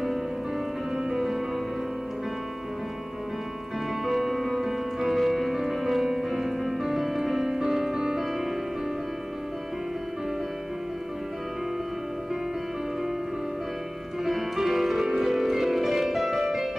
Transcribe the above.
(no speech)